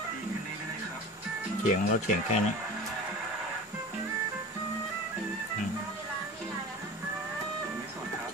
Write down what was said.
เฉียงเราเฉียงแค่นี้